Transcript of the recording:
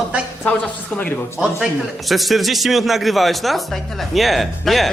Oddaj. Cały czas wszystko nagrywał. 40 minut. Oddaj telefon. Przez 40 minut nagrywałeś nas? Oddaj telefon. Nie, nie.